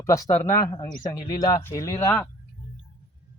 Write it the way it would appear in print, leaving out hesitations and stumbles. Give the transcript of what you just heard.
Plastar na ang isang hilira.